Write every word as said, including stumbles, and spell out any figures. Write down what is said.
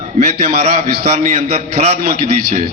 મેં તે મારા વિસ્તારની અંદર થરાદમાં કીધી છે.